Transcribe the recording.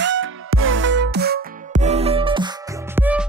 (no speech)